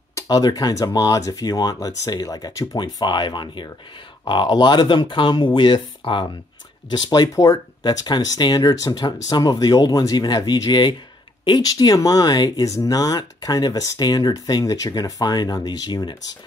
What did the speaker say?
other kinds of mods if you want, let's say like a 2.5 on here. A lot of them come with DisplayPort. That's kind of standard. Sometimes some of the old ones even have VGA. HDMI is not kind of a standard thing that you're going to find on these units.